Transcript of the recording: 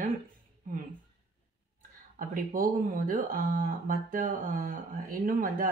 அப்படி போகும்போது மற்ற இன்னும் வந்து.